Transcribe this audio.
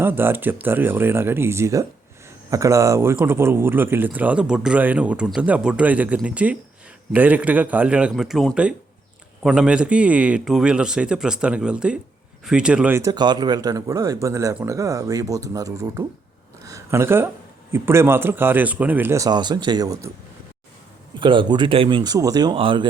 దారి చెప్తారు ఎవరైనా కానీ ఈజీగా. అక్కడ వైకుంఠపురం ఊర్లోకి వెళ్ళిన తర్వాత బొడ్డురాయి అని ఒకటి ఉంటుంది. ఆ బొడ్డురాయి దగ్గర నుంచి డైరెక్ట్గా కాలినడక మెట్లు ఉంటాయి. కొండ మీదకి 2 వీలర్స్ అయితే ప్రస్తుతానికి వెళ్తాయి. ఫ్యూచర్లో అయితే కార్లు వెళ్ళటానికి కూడా ఇబ్బంది లేకుండా వేయబోతున్నారు రూటు. కనుక ఇప్పుడే మాత్రం కారు వేసుకొని వెళ్ళే సాహసం చేయవద్దు. ఇక్కడ గుడి టైమింగ్స్ ఉదయం 6.